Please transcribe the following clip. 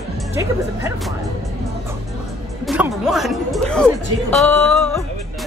Jacob is a pedophile. Number one. Oh.